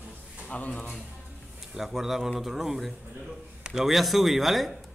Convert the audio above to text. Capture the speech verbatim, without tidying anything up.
¿A dónde, a dónde? La has guardado con otro nombre. Lo voy a subir, ¿vale?